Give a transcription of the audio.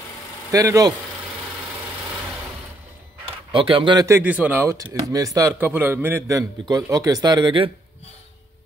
Turn it off. Okay, I'm gonna take this one out. It may start a couple of minutes then because, okay, start it again.